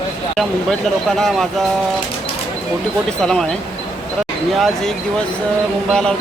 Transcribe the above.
त्या मुंबईतल्या लोकांना माझा कोटी कोटी सलाम आहे. तर मी आज एक दिवस मुंबईला.